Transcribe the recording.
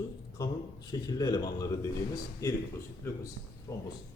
Kanın şekilli elemanları dediğimiz eritrosit, lökosit, trombosit.